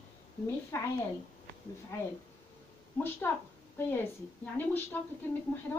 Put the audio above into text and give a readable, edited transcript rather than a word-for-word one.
مفعال، مفعال. مشتق قياسي، يعني مشتق كلمة محي.